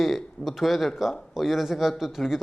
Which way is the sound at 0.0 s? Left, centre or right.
Centre.